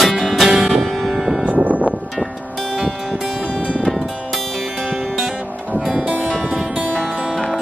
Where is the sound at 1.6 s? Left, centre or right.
Right.